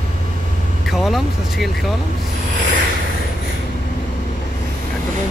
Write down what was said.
Columns, the steel columns. At the moment.